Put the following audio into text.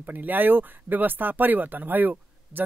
पनि ल्यायो, व्यवस्था परिवर्तन भयो।